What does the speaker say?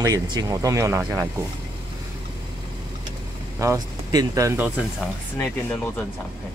的眼镜我都没有拿下来过。然后电灯都正常，室内电灯都正常。